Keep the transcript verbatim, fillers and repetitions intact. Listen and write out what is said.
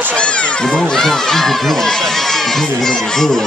The ball is on incomplete. Intended for number four.